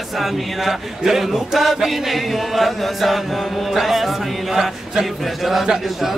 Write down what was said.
Essa mina, eu nunca vi nenhuma dança como essa mina. De frente ela me deixa.